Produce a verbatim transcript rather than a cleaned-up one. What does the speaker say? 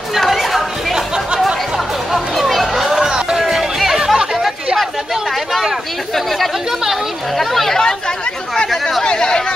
你。